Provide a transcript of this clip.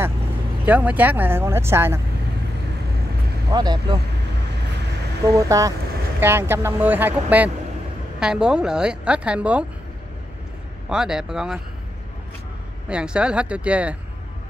Chớn mới chát nè, con ít xài nè. Quá đẹp luôn. Kubota K150 hai cúc ben 24 lưỡi S24. Quá đẹp bà con ơi. Mấy dàn sới là hết cho chê.